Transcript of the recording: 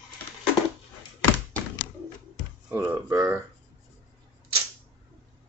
Hold up, bro.